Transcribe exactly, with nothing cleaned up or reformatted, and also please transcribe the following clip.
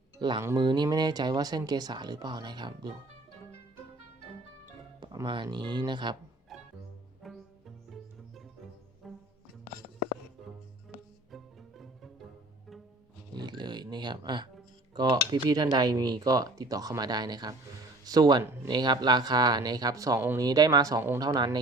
หลังมือนี่ไม่แน่ใจว่าเส้นเกษาหรือเปล่านะครับ ดู ประมาณนี้นะครับ นี่เลยนะครับอ่ะก็พี่ๆท่านใดมีก็ติดต่อเข้ามาได้นะครับ ส่วนนะครับราคานะครับสององค์นี้ได้มา สอง องค์เท่านั้น